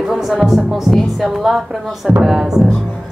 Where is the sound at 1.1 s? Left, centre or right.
Centre.